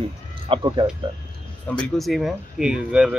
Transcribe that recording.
आपको क्या लगता है? बिल्कुल सेम है कि अगर।